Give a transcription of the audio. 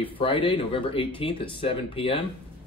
Friday, November 18th at 7 p.m.